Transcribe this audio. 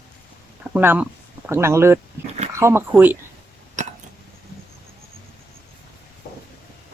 ผักน้ำผักหนังเลือดเข้ามาคุย